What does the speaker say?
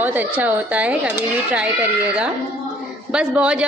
बहुत अच्छा होता है, कभी भी ट्राई करिएगा। बस बहुत।